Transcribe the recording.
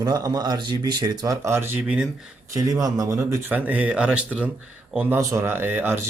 Ama RGB şerit var. RGB'nin kelime anlamını lütfen araştırın. Ondan sonra RGB.